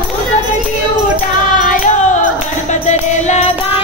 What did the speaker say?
मूसक जी उठायो, गणपत रे।